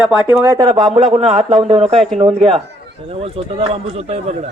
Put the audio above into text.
पाठीमागे त्याला बांबूला कोणा हात लावून देऊ नका, याची नोंद घ्या. स्वतःचा बांबू स्वतः पकडा.